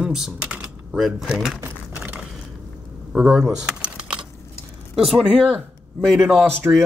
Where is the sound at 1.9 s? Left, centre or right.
Right.